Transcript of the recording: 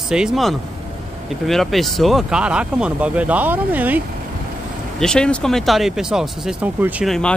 Vocês, mano. Em primeira pessoa, caraca, mano, o bagulho é da hora mesmo, hein? Deixa aí nos comentários aí, pessoal, se vocês estão curtindo a imagem.